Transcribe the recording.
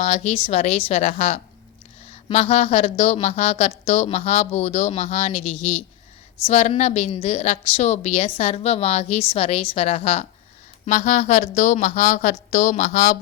வாகீஸ்வரேஸ்வரஹ. மகாஹர்தோ மகாகர்த்தோ மகாபூதோ மகாநிதிஹி. ஸ்வர்ணபிந்து ரக்ஷோபிய சர்வவாகீஸ்வரேஸ்வரஹ. மகாஹர்தோ மகாகர்த்தோ.